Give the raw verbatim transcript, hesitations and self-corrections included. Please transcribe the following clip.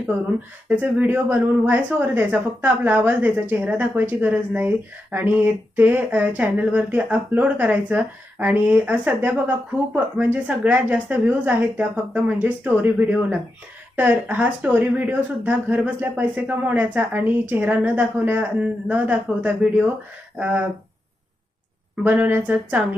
करून त्याचा व्हिडिओ बनवून व्हॉइस ओव्हर द्यायचा, फक्त आपला आवाज द्यायचा, चेहरा दाखवायची गरज नाही आणि ते चॅनलवरती अपलोड करायचं. आणि सध्या बघा खूप म्हणजे सगळ्यात जास्त व्ह्यूज आहेत त्या फक्त म्हणजे स्टोरी व्हिडिओला. तर हा स्टोरी व्हिडिओसुद्धा घरबसल्या पैसे कमवण्याचा आणि चेहरा न दाखवण्या न दाखवता व्हिडिओ बनवण्याचा चांगला.